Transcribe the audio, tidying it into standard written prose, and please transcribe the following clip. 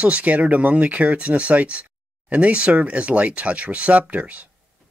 Also scattered among the keratinocytes, and they serve as light touch receptors.